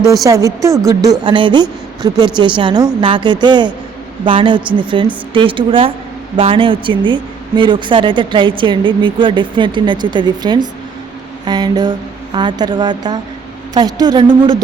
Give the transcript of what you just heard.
Dosa with గుడ్డు అనేది prepare చేశాను. నాకైతే బాగానే వచ్చింది ఫ్రెండ్స్, టేస్ట్ కూడా బాగానే వచ్చింది. మీరు ఒకసారి అయితే ట్రై చేయండి, మీకు కూడా డెఫినెట్లీ నచ్చుతుంది ఫ్రెండ్స్. అండ్ ఆ తర్వాత ఫస్ట్ 2-3.